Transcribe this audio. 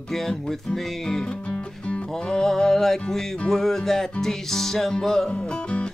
Again with me, oh, like we were that December.